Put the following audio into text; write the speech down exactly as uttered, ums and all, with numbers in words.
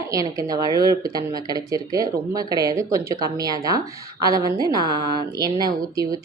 எனக்கு இந்த வழுவழுப்பு தன்மை கிடச்சிருக்கு. ரொம்ப கிடையாது, கொஞ்சம் கம்மியாக தான். அதை வந்து நான் எண்ணெய் ஊற்றி ஊற்றி.